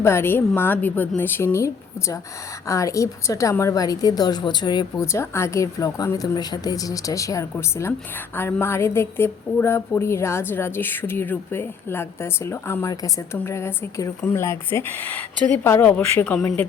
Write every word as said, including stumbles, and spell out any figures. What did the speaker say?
বারে মা বিপদনাশিনীর পূজা। আর এই পূজাটা আমার বাড়িতে দশ বছরের পূজা। আগের ব্লগও আমি তোমার সাথে এই জিনিসটা শেয়ার করছিলাম। আর মারে দেখতে পুরাপুরি রাজ রাজেশ্বরী রূপে লাগতেছিল আমার কাছে। তোমরা কাছে কীরকম লাগছে যদি পারো অবশ্যই কমেন্টে।